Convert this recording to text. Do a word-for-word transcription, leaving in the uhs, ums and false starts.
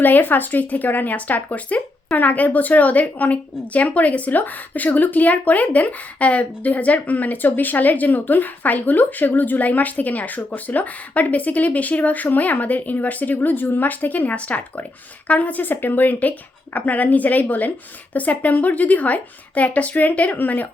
জুলাইয়ের first week থেকে ওরা নেওয়া স্টার্ট করছে, কারণ আগের বছরে ওদের অনেক জ্যাম পড়ে গেছিলো। তো সেগুলো ক্লিয়ার করে দেন দুই হাজার মানে চব্বিশ সালের যে নতুন ফাইলগুলো, সেগুলো জুলাই মাস থেকে নেওয়া শুরু করছিল। বাট বেসিক্যালি বেশিরভাগ সময় আমাদের ইউনিভার্সিটিগুলো জুন মাস থেকে নেওয়া স্টার্ট করে, কারণ হচ্ছে সেপ্টেম্বর ইনটেক, আপনারা নিজেরাই বলেন। তো সেপ্টেম্বর যদি হয়, তো একটা স্টুডেন্টের মানে।